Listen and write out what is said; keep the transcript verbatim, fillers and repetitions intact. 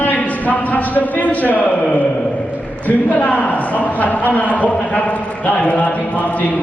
Come touch the future. ถึงเวลาสัมผัสอนาคตนะครับ ได้เวลาที่ความจริง